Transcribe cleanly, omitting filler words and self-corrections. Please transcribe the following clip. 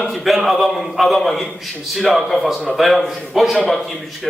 Ki ben adama gitmişim, silahı kafasına dayamışım, boşa bakayım üç kere.